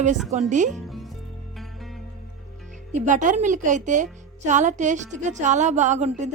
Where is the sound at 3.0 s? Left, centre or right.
Right.